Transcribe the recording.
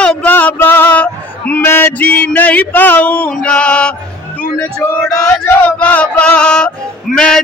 बाबा मैं जी नहीं पाऊंगा, तूने छोड़ा जो बाबा मैं।